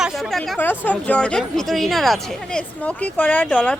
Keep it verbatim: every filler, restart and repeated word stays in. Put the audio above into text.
পাঁচশো টাকা করা সব জর্জেট, ভিতরে ইনার আছে। এখানে স্মোকি করা ডলার।